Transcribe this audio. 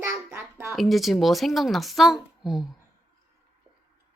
났다. 이제 지금 뭐 생각났어? 어.